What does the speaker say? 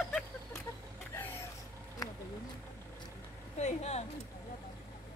Hey, ha.